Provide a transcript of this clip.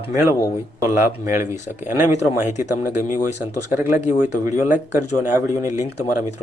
મેળવવો હોય તો લાભ મેળવી શકે. અને મિત્રો, માહિતી તમને ગમી હોય, સંતોષકારક લાગી હોય તો વિડીયો લાઇક કરજો અને આ વિડીયોની લિંક તમારા મિત્રો.